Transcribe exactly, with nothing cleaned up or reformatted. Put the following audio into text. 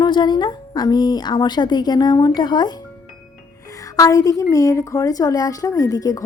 জানি না আমি আমার সাথেই কেন এমনটা হয়। আর এদিকে মেয়ের ঘরে চলে আসলাম, এদিকে।